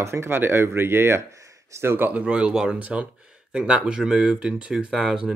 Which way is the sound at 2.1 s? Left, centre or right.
Right.